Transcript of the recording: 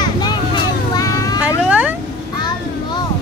لا حلوة. حلوة؟ الله.